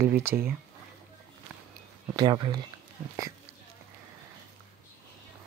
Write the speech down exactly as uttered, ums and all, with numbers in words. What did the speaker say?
भी चाहिए, ग्रेवल।